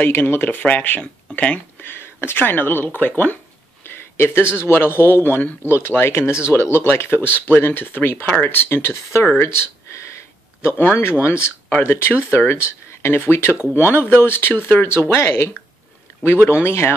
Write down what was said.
You can look at a fraction, okay? Let's try another little quick one. If this is what a whole one looked like, and this is what it looked like if it was split into three parts, into thirds, the orange ones are the 2/3, and if we took one of those 2/3 away, we would only have